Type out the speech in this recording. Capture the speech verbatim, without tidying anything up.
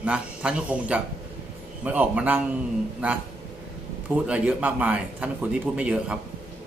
นะท่านก็คงจะ ไม่ออกมานั่งนะ พูดอะไรเยอะมากมาย ท่านเป็นคนที่พูดไม่เยอะครับ